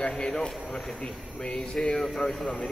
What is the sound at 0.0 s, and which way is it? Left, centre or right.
Speech, centre.